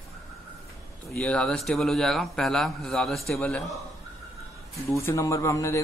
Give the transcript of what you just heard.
तो ये ज़्यादा स्टेबल हो जाएगा, पहला ज़्यादा स्टेबल है। दूसरे नंबर पर हमने देखा।